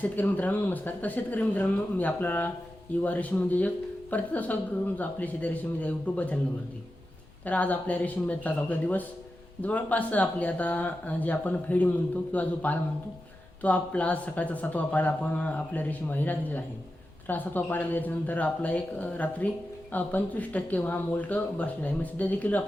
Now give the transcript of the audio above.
शेतकरी मित्रांनो, नमस्कार. तर शेतकरी मित्रांनो, मी आपला युवा रेशीम उद्योजक परत स्वागत करतो तुमचं आपल्या शेतकरी रेशीम या यूट्यूब चॅनलवरती. तर आज आपल्या रेशीम चौथा दिवस. जवळपास आपले आता जे आपण फेडी म्हणतो किंवा जो पाला म्हणतो, तो आपला आज सकाळचा सातवा पाला आपण आपल्या रेशीम वाहिला दिलेला आहे. तर हा सातवा पाला दिल्याच्यानंतर आपला एक रात्री 25% हा मोल्ट बसलेला आहे. मग सध्या देखील.